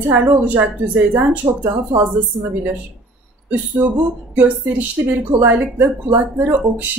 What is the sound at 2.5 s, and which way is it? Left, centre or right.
Speech, right.